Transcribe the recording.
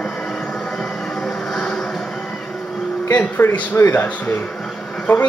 Again, pretty smooth actually. Probably